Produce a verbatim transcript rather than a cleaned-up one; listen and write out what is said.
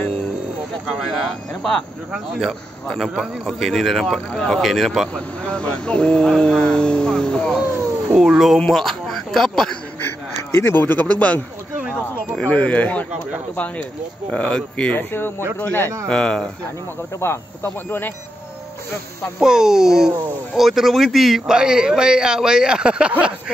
Tak nampak? Sekejap, tak nampak. Okey, ni dah nampak. Okey, ni nampak. Oh. Oh, lomak. Kapal. Ini baru betul kapal terbang. Ini ya. Mod kapal terbang dia. Okey. Biasa mod drone kan. Ha. Ha, ni mod kapal terbang. Tukar mod drone eh. Oh. Oh, terus berhenti. Baik, baik ah, baik ah.